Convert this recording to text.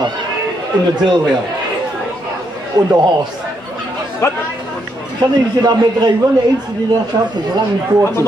Un der Silvia. Un der Horst. Wat? Ich han nit gedacht, mir drei wöre de Einzige, die dat schaffe, su lang kurz.